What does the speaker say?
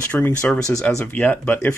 Streaming services as of yet, but if